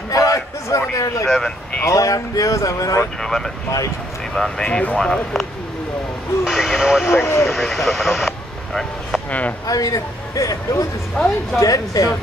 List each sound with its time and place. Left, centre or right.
0.1 s a sound: left
0.9 s speech: left
3.2 s speech: centre
6.4 s speech: centre
7.1 s speech: left
7.5 s speech: centre
9.7 s a man's voice: left
11.2 s speech: centre
11.6 s a man's voice: left